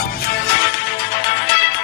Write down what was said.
(no speech)